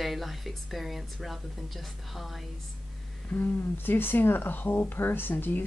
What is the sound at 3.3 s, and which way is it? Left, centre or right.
Speech, left.